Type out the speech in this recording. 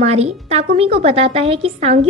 मारी ताकुमी को बताता है कि सांग्यू।